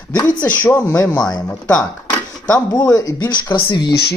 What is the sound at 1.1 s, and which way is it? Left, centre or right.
Speech, left.